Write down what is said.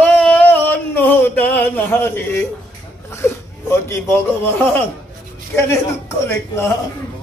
অন্নদানারে। ও কি ভগবান, কেনে দুঃখ লেখলা?